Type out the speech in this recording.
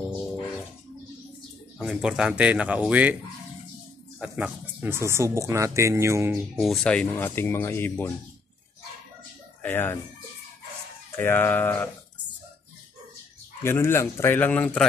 Ang importante, nakauwi at nasusubok natin yung husay ng ating mga ibon. Ayan. Kaya ganun lang, try lang ng try.